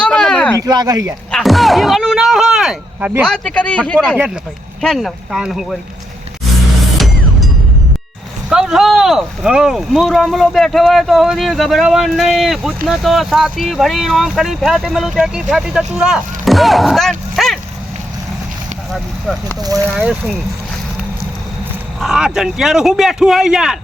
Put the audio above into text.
મને બીક લાગે છે યાર. પીવાનું ના હોય. હા, બે. વાત કરી છે. ફટકો રાખે એટલે ભાઈ. હેન ને. તાન હું વળી. કહું છું. હો. હું રોમલો બેઠો હોય તો સુધી ગભરાવાનું નહીં. ભૂતને તો સાતી ભરી આમ કરી ફેટી મેલું, તેકી ફેટી જતું રાહ. તાન, હેન. તારા વિશ્વાસે તો ઓય આયો છું. આ જંટિયારો હું બેઠું હોય યાર.